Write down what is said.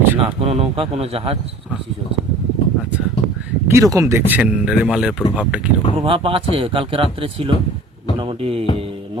না, কোনো নৌকা, কোনো জাহাজ কিছু চলছে না। আচ্ছা, কি রকম দেখছেন রেমালের প্রভাবটা কিরকম? প্রভাব আছে, কালকে রাত্রে ছিল মোটামুটি।